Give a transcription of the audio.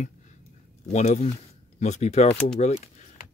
One of them must be powerful relic.